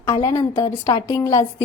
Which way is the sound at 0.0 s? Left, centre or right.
Centre.